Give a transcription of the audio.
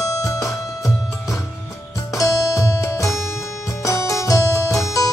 (no speech)